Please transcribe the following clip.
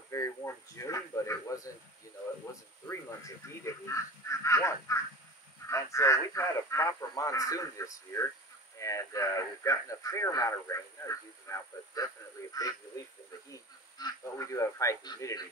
Very warm June, but it wasn't, you know, it wasn't 3 months of heat, it was one. And so we've had a proper monsoon this year, and we've gotten a fair amount of rain, not a huge amount, but definitely a big relief from the heat. But we do have high humidity.